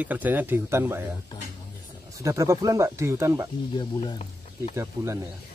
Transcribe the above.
Kerjanya di hutan, Pak, ya? Hutan. Sudah berapa bulan, Pak, di hutan, Pak? 3 bulan. 3 bulan ya.